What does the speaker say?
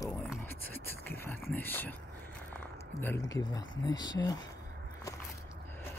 רואים קצת את גבעת נשר. גדל בגבעת נשר.